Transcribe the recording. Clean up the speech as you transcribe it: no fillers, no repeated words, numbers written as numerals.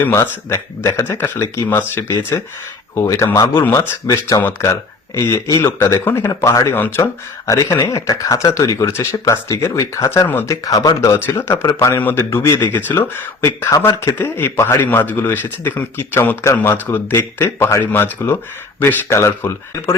মাছ দেখা যাক আসলে কি মাছ সে পেয়েছে। ও, এটা মাগুর মাছ, বেশ চমৎকার। এই যে এই লোকটা দেখুন, এখানে পাহাড়ি অঞ্চল, আর এখানে একটা খাঁচা তৈরি করেছে সে প্লাস্টিকের। ওই খাঁচার মধ্যে খাবার দেওয়া ছিল, তারপরে পানির মধ্যে ডুবিয়ে রেখেছিল। ওই খাবার খেতে এই পাহাড়ি মাছগুলো এসেছে। দেখুন কি চমৎকার মাছগুলো দেখতে, পাহাড়ি মাছগুলো বেশ কালারফুল। এরপরে।